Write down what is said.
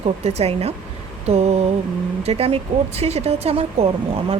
করতে চাই না। তো যেটা আমি করছি সেটা হচ্ছে আমার কর্ম, আমার।